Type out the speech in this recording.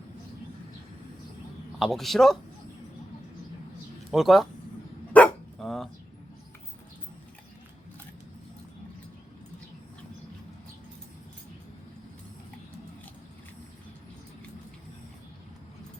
아, 먹기 싫어? 먹을 거야? 어.